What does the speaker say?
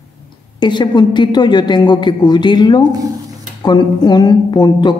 Ese puntito yo tengo que cubrirlo con un punto.